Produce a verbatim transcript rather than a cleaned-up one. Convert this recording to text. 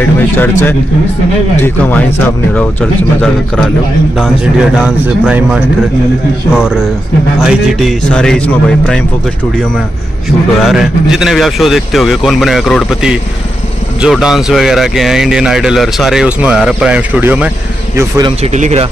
में चर्च है जिसका वहीं साफ नहीं रहा, वो चर्च में जाकर करा लो। Dance India dance, prime master और आई जी टी सारे इसमें भाई prime focus studio में शूट हो रहे हैं। जितने भी आप शो देखते होगे, कौन बनेगा करोड़पति, जो डांस वगैरह के हैं, इंडियन आइडल और सारे उसमें आ रहा है प्राइम स्टूडियो में। ये फिल्म सिटी लिख रहा।